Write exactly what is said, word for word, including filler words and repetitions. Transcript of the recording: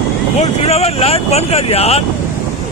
वो लाइट बंद कर यार।